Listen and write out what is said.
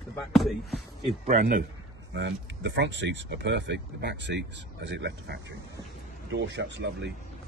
The back seat is brand new. The front seats are perfect. The back seats, as it left the factory. Door shuts lovely.